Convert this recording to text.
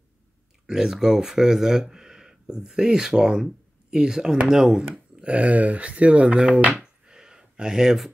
Let's go further. This one is unknown, still unknown. I have